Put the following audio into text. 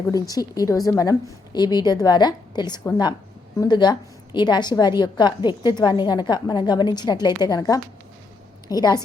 గురించి ఈరోజు మనం ఈ వీడియో ద్వారా తెలుసుకుందాం. ముందుగా ఈ రాశి వారి యొక్క వ్యక్తిత్వాన్ని కనుక మనం గమనించినట్లయితే కనుక ఈ రాశి